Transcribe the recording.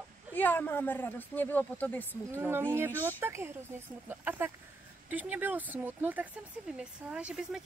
Já mám radost, mě bylo po tobě smutno, víš? No, mně bylo taky hrozně smutno. A tak, když mě bylo smutno, tak jsem si vymyslela, že bychom